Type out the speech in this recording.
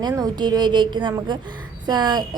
120 രൂപയ്ക്ക് നമുക്ക്.